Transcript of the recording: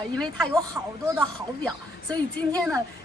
因为它有好多的好表，所以今天呢。